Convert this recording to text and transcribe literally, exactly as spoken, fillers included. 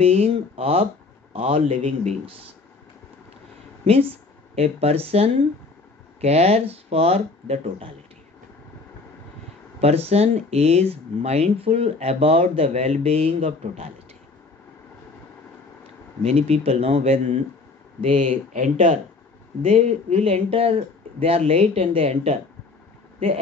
Being of all living beings. Means a person cares for the totality. Person is mindful about the well-being of totality. Many people know when they enter, they will enter, they are late and they enter. They